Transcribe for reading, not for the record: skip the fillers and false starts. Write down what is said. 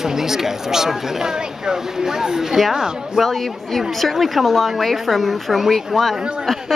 From these guys, they're so good at it. Yeah, well, you've certainly come a long way from week one.